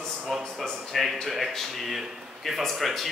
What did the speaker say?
What does it take to actually give us criteria?